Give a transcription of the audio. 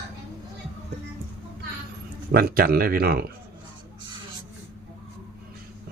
วันจันทร์ได้พี่น้อง